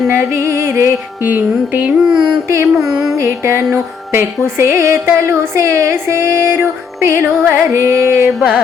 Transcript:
వీరే ఇంటింటి ముంగిటను పెకుసేతలు సేసేరు పిలువరే.